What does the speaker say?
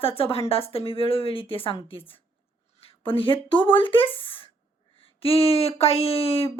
भांड असतं, मी वेळोवेळी ते सांगतेच. पण हे तू बोलतीस की काही.